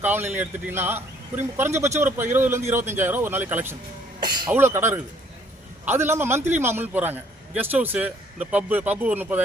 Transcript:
காவல் நிலையம் எடுத்துட்டிங்கன்னா குறைஞ்சபட்சம் ஒரு 20,000லேருந்து 25,000 ஒரு நாளைக்கு கலெக்ஷன். அவ்வளோ கடை இருக்குது. அது இல்லாமல் மந்த்லி மாமூல் போகிறாங்க. கெஸ்ட் ஹவுஸு, இந்த பப்பு ஒரு 30,000.